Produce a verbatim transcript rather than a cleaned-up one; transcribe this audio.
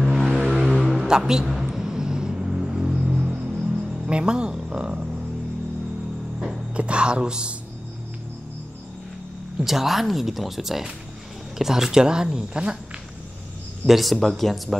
Tapi memang eh, kita harus jalani gitu maksud saya. Kita harus jalani karena dari sebagian-sebagian.